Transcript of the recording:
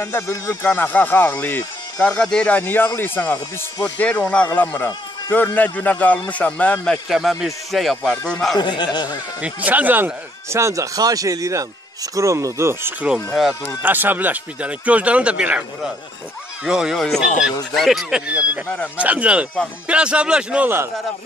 Bülbül qan axa ağlayır. Qarğa deyir, ay niyə ağlayırsan axı? Biz sport deyir, onu ağlamıram. Gör nə günə qalmışam, mənim məhkəməm eşşək apardı, onu ağlayıram. Sən xahiş eləyirəm. Skromludur, skromlu. Hə, durdu. Əsəbləş bir dənə, gözlərini də belə. Yo, yo, yo, gözlərimi eləyə bilmərəm. Sən canım, bir əsəbləş, nə olar?